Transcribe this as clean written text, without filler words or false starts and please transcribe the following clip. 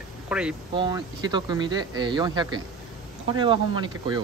これ1本1組で400円。これはほんまに結構よう。